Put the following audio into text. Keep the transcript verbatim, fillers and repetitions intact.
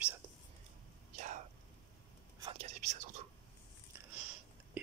Épisodes. Il y a vingt-quatre épisodes en tout.